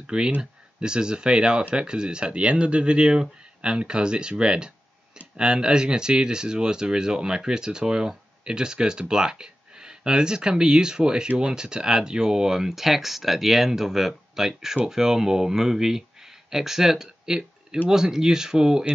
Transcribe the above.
Green. This is a fade out effect because it's at the end of the video and because it's red. And as you can see, this was the result of my previous tutorial. It just goes to black. Now this can be useful if you wanted to add your text at the end of a short film or movie, except it wasn't useful.